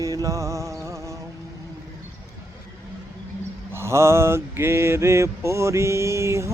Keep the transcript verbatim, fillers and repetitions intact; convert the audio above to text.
ভাগ্যের পরি।